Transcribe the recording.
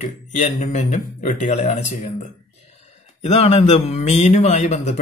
ഈ എന്നും എന്നും വെട്ടിക്കളയാണ് ചെയ്യുന്നത്. ഇതാണ് എന്ത് മീനുമായി ബന്ധപ്പെട്ട്.